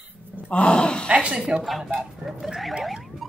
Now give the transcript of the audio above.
I actually feel kind of bad for her for that.